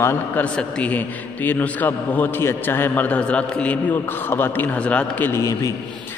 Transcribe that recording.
कर सकती हैं। तो ये नुस्खा बहुत ही अच्छा है मर्द हज़रात के लिए भी और ख़वातीन हज़रात के लिए भी।